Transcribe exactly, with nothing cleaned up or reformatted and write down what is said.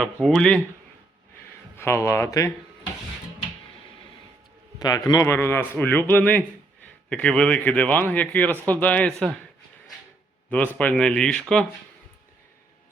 Пулі, халати. Так, номер у нас улюблений. Такий великий диван, який розкладається. Двоспальне ліжко.